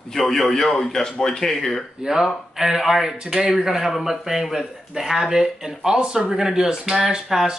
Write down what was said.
Yo, yo, yo, you got your boy K here. Yep. And all right, today we're gonna have a mukbang with The Habit, and also we're gonna do a smash pass.